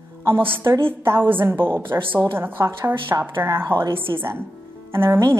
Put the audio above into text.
Almost 30,000 bulbs are sold in the Clocktower shop during our holiday season, and the remaining